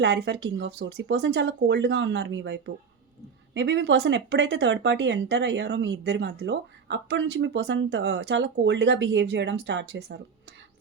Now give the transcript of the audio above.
Clarify King of Swords. ఈ person చాలా కోల్డ్గా ఉన్నారు మీ వైపు. మేబీ మీ పర్సన్ ఎప్పుడైతే third party enter అయ్యారో మీ ఇద్దరి మధ్యలో, అప్పటి నుంచి మీ పర్సన్ చాలా కోల్డ్గా బిహేవ్ చేయడం స్టార్ట్ చేశారు.